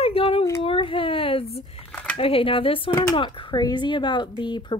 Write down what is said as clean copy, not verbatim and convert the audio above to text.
I got a Warheads. Okay, now this one I'm not crazy about the